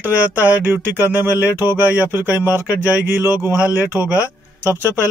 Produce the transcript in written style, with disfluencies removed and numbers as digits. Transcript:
रहता है, ड्यूटी करने में लेट होगा या फिर कहीं मार्केट जाएगी लोग वहाँ लेट होगा। सबसे पहले।